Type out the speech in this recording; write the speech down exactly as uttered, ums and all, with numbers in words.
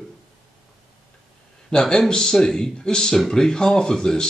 Now M C is simply half of this.